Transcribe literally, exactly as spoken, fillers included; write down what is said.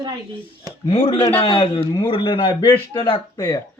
मुरलं नाही अजून, मुरलं नाही, बेस्ट लागतंय.